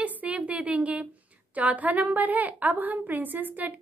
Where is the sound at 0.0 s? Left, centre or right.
Centre.